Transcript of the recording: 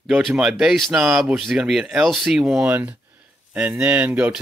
Go to my bass knob, which is going to be an LC1, and then go to